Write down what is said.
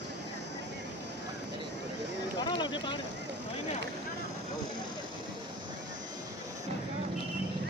பரவாயில்ல, அப்படியே பாரு.